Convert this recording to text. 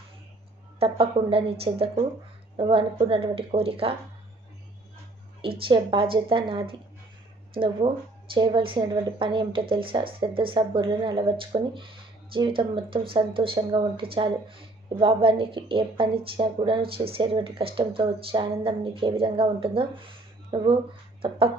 తప్పకుండా నీ చెంతకు నువ్వు అనుకున్నటువంటి కోరిక ఇచ్చే బాధ్యత నాది. నువ్వు చేయవలసినటువంటి పని ఏమిటో తెలుసా? శ్రద్ధ సబ్బులను అలవర్చుకొని జీవితం మొత్తం సంతోషంగా ఉంటే చాలు. ఈ బాబా నీకు ఏ పని ఇచ్చినా కూడా నువ్వు చేసేటువంటి కష్టంతో వచ్చే ఆనందం నీకు ఏ విధంగా ఉంటుందో నువ్వు తప్పకుండా.